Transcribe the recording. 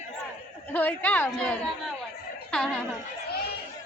होय का? बरं. हा हा हा.